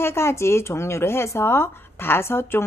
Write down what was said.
세 가지 종류로 해서 5종류.